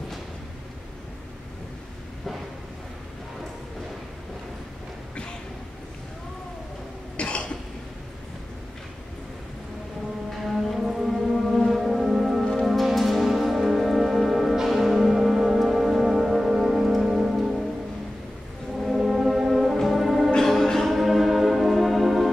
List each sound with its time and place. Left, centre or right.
7.2 s cough: left
10.3 s music: centre
17.4 s music: centre
18.8 s brass instrument: centre
19.8 s music: centre
20.4 s music: centre